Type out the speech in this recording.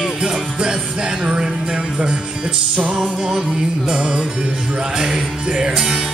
Take a breath and remember that someone you love is right there.